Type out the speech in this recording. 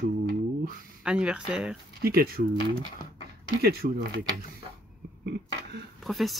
Anniversaire. Pikachu. Pikachu, non, je déconne. Professeur.